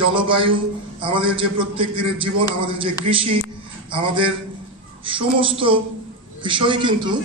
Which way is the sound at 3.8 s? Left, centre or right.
Centre.